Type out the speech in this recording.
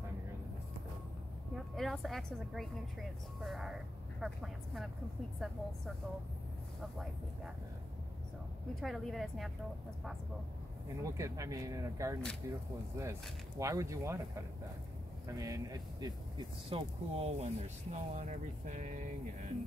Time of year than just. Yep. It also acts as a great nutrient for our plants, kind of completes that whole circle of life we've got. Yeah. So we try to leave it as natural as possible. And look at, I mean, in a garden as beautiful as this, why would you want to cut it back? I mean, it's so cool when there's snow on everything and